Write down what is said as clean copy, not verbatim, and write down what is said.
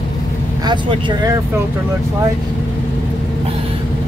That's what your air filter looks like.